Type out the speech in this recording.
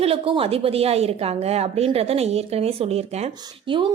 அதிபதியாக இருக்காங்க அப்படின்றத நான் ஏற்கனவே சொல்லியிருக்கேன். இவங்க.